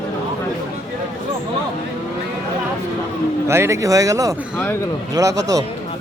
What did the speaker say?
ভাই এটা কি হয়ে গেল? হয়ে গেল। জোড়া কত?